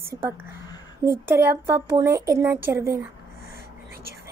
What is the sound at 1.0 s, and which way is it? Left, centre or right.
Speech, centre.